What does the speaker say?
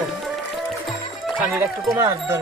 পানিটা একটু কমার।